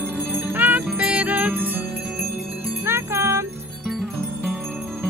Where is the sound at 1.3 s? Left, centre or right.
Right.